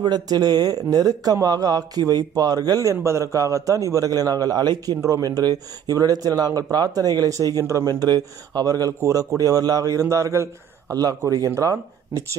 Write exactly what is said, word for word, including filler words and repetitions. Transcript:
அல்லாஹ்விடத்திலே நெருக்கமாக ஆக்கி வைப்பார்கள் என்பதற்காகத்தான் இவர்களை நாங்கள் அழைக்கின்றோம் என்று, இவரிடத்தில் நாங்கள் பிரார்த்தனைகளை செய்கின்றோம் என்று அவர்கள் கூறக்கூடியவர்களாக இருந்தார்கள். அல்லாஹ் கூறுகின்றான், நிச்சயம்.